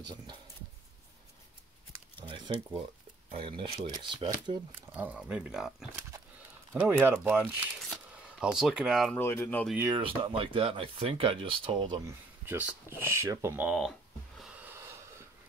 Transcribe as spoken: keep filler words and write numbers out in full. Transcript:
And, and I think what I initially expected. I don't know, maybe not. I know we had a bunch. I was looking at them, really didn't know the years, nothing like that. And I think I just told them, just ship them all.